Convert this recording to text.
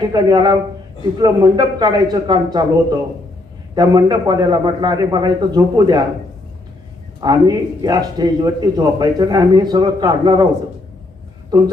ठिकाणी आला, तिथलं मंडप काढायचं काम चालू होतं. त्या मंडपवाल्याला म्हटलं, अरे मला इथं झोपू द्या, आम्ही या स्टेजवरती झोपायचं नाही, आम्ही हे सगळं काढणार आहोत. तुमचं.